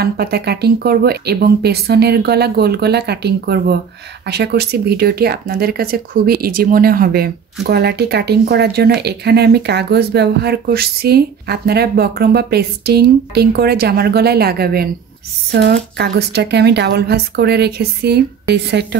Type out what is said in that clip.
পাতা কাটিং করব এবং পেছনের গলা গোল গলা কাটিং করব। আশা করছি ভিডিওটি আপনাদের কাছে খুবই ইজি মনে হবে। গলাটি কাটিং করার জন্য এখানে আমি কাগজ ব্যবহার করছি। আপনারা বক্রম বা পেস্টিং কাটিং করে জামার গলায় লাগাবেন। সো কাগজটাকে আমি ডাবল ভাঁজ করে রেখেছি। এই সাইডটা।